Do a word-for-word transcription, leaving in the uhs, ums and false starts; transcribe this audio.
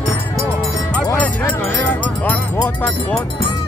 Bora direto aí, bate forte, bate forte.